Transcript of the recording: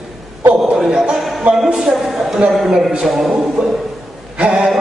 Oh, ternyata manusia tidak benar-benar bisa merubah. Harus.